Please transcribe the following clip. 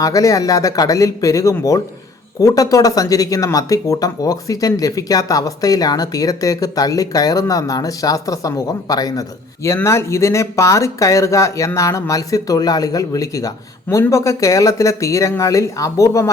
അകലെ അല്ലാതെ കടലിൽ പെരുകുമ്പോൾ കൂട്ടത്തോടെ സഞ്ചരിക്കുന്ന മത്തിക്കൂട്ടം ഓക്സിജൻ ലഭിക്കാത്ത അവസ്ഥയിലാണ് തീരത്തേക്ക് തള്ളിക്കയറുന്നതെന്നാണ് ശാസ്ത്ര സമൂഹം പറയുന്നത്. എന്നാൽ ഇതിനെ പാറിക്കയറുക എന്നാണ് മത്സ്യത്തൊഴിലാളികൾ വിളിക്കുക. മുൻപൊക്കെ കേരളത്തിലെ തീരങ്ങളിൽ അപൂർവമായി.